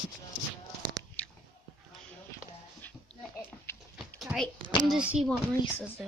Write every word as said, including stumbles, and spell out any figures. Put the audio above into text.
Right, I'm to see what Marisa's doing.